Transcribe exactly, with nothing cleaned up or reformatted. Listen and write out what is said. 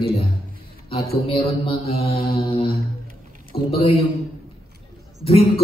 Nila. At kung meron mga, kumbaga yung dream.